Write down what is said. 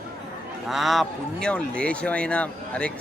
ఆ పుణ్యం లేశమైనా హరే.